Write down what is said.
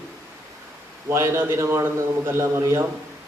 വായനാ ദിനമാണെന്ന് നമുക്കെല്ലാം അറിയാം.